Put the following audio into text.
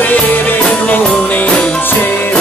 Baby,